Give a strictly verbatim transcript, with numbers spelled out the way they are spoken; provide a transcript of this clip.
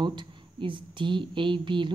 Is D A B.